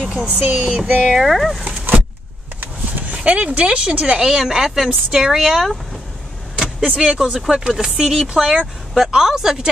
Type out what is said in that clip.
You can see there. In addition to the AM/FM stereo, this vehicle is equipped with a CD player, but also if you